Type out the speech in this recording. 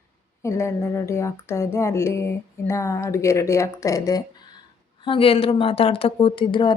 ಎಲ್ಲ ರೆಡಿ ಆಗ್ತಾಯಿದೆ. ಅಲ್ಲಿ ಇನ್ನು ಅಡುಗೆ ರೆಡಿ ಆಗ್ತಾಯಿದೆ. ಹಾಗೆ ಎಲ್ಲರೂ ಮಾತಾಡ್ತಾ ಕೂತಿದ್ರು.